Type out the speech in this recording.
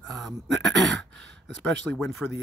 Especially when for the